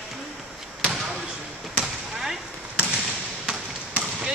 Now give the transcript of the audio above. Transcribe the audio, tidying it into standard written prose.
All right.